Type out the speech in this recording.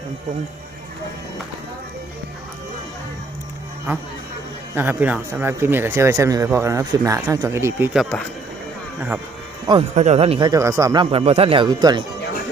ลำโพง เอา นะครับพี่น้องสำหรับคลิปนี้ก็เชื่อไว้ซ้ำนี้ไปพอกันครับคลิปหน้าทั้งช่องเอดีพี่จอบปาก นะครับโอ้ยเขาเจ้าท่านนี่เขาเจ้าก็ซ้อมร่ำกันบ่ท่านแล้วอยู่ตัวนี้